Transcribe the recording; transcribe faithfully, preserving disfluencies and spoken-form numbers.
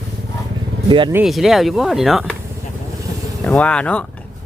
เดือนนี้สิแล้วอยู่บ่นี่เนาะ ยังว่าเนาะ.